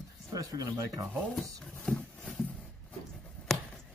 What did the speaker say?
First we're going to make our holes.